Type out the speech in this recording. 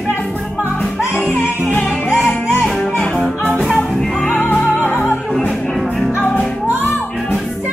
Mess with my man, yeah. I'm telling all you women, I want you all to understand.